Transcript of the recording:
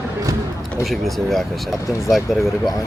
O şekilde sevgili arkadaşlar. Attığınız like'lara göre bir